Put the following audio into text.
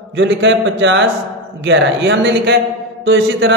जो लिखा है 50 11, ये हमने लिखा है। तो इसी तरह।